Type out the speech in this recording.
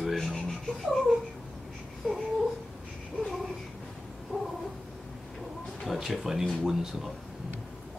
Now. So I check for any wounds or not.